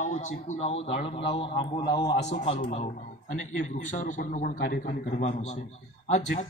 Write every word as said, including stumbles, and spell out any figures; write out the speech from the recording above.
લાવો, ચીકુ લાવો, દાડમ લાવો, આંબો લાવો, આસોપાલો લાવો અને એ વૃક્ષારોપણનો પણ કાર્યક્રમ કરવાનો છે. આ.